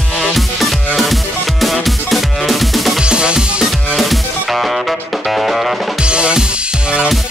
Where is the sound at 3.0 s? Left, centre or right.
Centre.